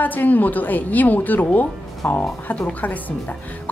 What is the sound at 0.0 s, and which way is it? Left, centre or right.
A woman's voice, left.